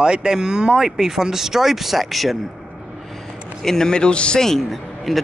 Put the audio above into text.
They might be from the strobe section in the middle scene, in the